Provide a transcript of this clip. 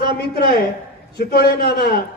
मित्र आहे शितोळे नाना.